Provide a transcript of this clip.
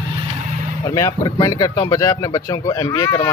और मैं आपको रिकमेंड करता हूँ, बजाय अपने बच्चों को MBA करवाने।